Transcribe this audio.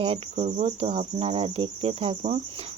Add করব। তো আপনারা দেখতে থাকুন।